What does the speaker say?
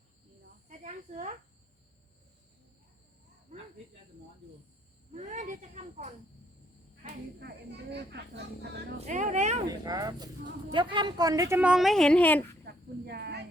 นี่เนาะ เสร็จยังเสือ มาเดี๋ยวจะทำก่อน เร็วเร็ว ครับ เดี๋ยวทำก่อนเดี๋ยวจะมองไม่เห็นเห็ด จากคุณยาย